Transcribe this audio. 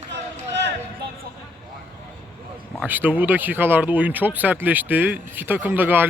Maçta bu dakikalarda oyun çok sertleşti. İki takım da galip.